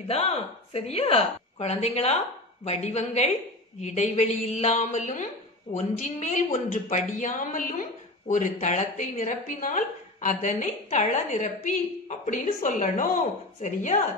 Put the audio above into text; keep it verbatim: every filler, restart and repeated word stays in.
தான். சரியா குழந்தைங்களா? வடிவங்கள் இடைவெளி இல்லாமலும் ஒன்றின் மேல் ஒன்று படியாமலும் ஒரு தளத்தை நிரப்பினால் அதனை தள நிரப்பி அப்படின்னு சொல்லணும். சரியா?